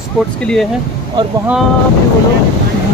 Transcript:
Sports के लिए है और वहाँ पे वो लोग।